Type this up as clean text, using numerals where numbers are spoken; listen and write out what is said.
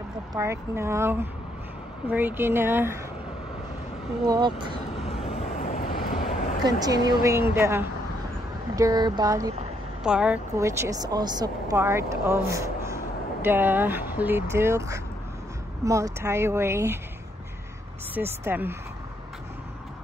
The park now. We're gonna walk, continuing the Deer Valley Park, which is also part of the Leduc multi-way system.